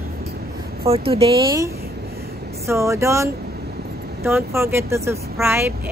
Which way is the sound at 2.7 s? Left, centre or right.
Centre.